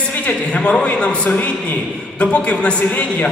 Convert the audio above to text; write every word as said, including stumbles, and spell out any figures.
Світять геморої нам солідні, допоки в населення.